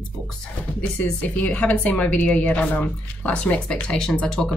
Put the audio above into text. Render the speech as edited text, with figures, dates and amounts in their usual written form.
Books. This is, if you haven't seen my video yet on classroom expectations, I talk